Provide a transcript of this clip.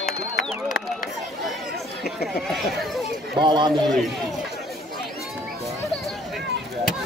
Ball on the